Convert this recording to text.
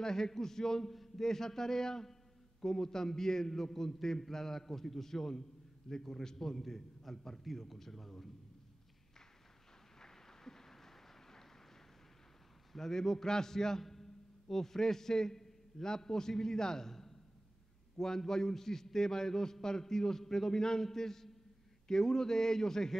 La ejecución de esa tarea, como también lo contempla la Constitución, le corresponde al Partido Conservador. La democracia ofrece la posibilidad, cuando hay un sistema de dos partidos predominantes, que uno de ellos ejerza.